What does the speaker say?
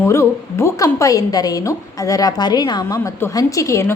3. ಭೂಕಂಪ ಎಂದರೇನು? ಅದರ ಪರಿಣಾಮ ಮತ್ತು ಹಂಚಿಕೆಯನ್ನು.